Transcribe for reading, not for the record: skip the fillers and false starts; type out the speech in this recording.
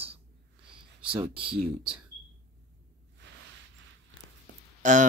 So cute.